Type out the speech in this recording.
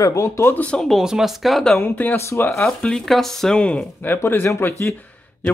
É bom, todos são bons, mas cada um tem a sua aplicação, né? Por exemplo, aqui eu